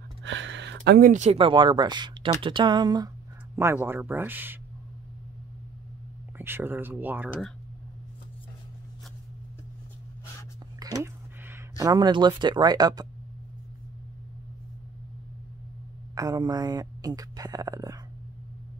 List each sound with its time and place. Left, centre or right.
0.2 s speech: right; by 4.6 s centre
6.3 s speech: centre
10.8 s a sound: centre
11.4 s speech: centre
16.2 s speech: centre